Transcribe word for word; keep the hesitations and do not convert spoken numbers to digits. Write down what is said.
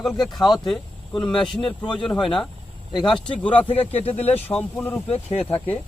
ছাগলকে খাওয়াতে কোনো মেশিনের প্রয়োজন হয় না। এই ঘাসটি গোড়া থেকে কেটে দিলে সম্পূর্ণরূপে খেয়ে থাকে।